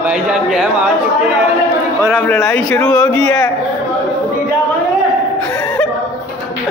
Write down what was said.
भाईजान गेम आ चुके हैं और अब लड़ाई शुरू हो गई है।